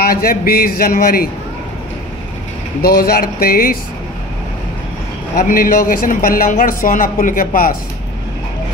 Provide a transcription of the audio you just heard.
आज है 20 जनवरी 2023। अपनी लोकेशन बल्लभगढ़ सोना पुल के पास।